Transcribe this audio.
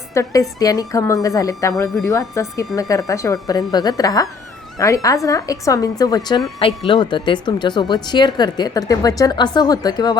Tasty आणि खमंग झाले, त्यामुळे व्हिडिओ आजचा स्किप न करता शेवटपर्यंत बघत राहा. आणि आज ना एक स्वामींचं वचन ऐकलं होतं, तेच तुमच्यासोबत शेअर करते. तर ते वचन असं होतं की बाबा.